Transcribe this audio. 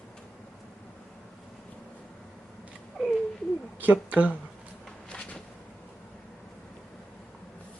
귀엽다.